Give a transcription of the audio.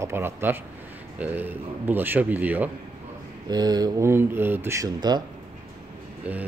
Aparatlar bulaşabiliyor. Onun dışında.